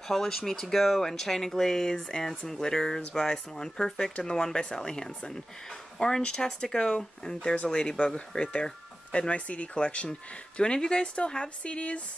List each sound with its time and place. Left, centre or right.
0.1 s speech: centre; by 9.3 s left
9.3 s speech: left